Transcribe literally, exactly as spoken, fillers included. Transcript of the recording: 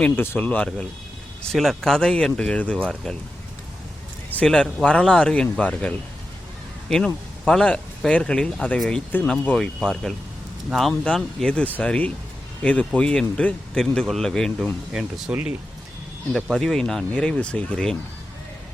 என்று சொல்வார்கள், சிலர் கதை என்று எழுதுவார்கள், சிலர் வரலாறு என்பார்கள், இன்னும் பல பெயர்களில் அதை வைத்து நம்ப வைப்பார்கள். நாம் தான் எது சரி எது பொய் என்று தெரிந்து கொள்ள வேண்டும் என்று சொல்லி இந்த பதிவை நான் நிறைவு செய்கிறேன்.